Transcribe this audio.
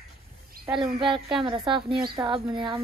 पहले mobile camera साफ नहीं होता, अब मैंने।